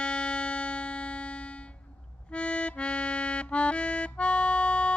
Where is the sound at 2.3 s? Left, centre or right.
Left.